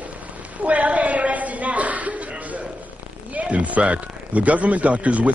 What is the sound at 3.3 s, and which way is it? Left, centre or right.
A woman's voice, right.